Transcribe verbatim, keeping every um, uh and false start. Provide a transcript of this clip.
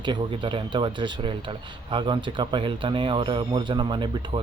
ಹೋಗಿದ್ದಾರೆ ಅಂತ ವಜ್ರೇಶ್ವರಿ ಹೇಳ್ತಾಳೆ. ಆಗ ಅವ್ನ ಚಿಕ್ಕಪ್ಪ ಹೇಳ್ತಾನೆ, ಅವರ ಮೂರು ಜನ ಮನೆ ಬಿಟ್ಟು ಹೋದ.